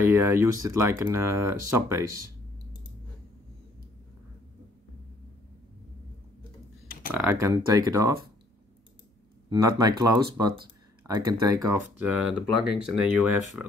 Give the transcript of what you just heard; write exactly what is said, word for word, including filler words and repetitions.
I uh, used it like a uh, sub bass. I can take it off. Not my clothes, but I can take off the, the pluggings, and then you have